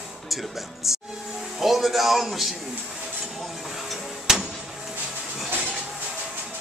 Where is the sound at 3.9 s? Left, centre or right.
Centre.